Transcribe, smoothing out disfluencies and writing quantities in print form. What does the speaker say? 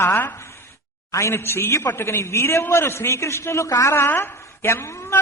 ఆయన చెయ్యి పట్టుకుని, వీరెవ్వరు శ్రీకృష్ణులు కారా? ఎన్నడూ